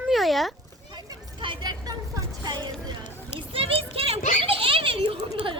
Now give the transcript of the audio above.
Ya. Kanka biz kaydıraktan son çıkan yazıyor. Mr. Beast Kerem bir ev veriyor onlara.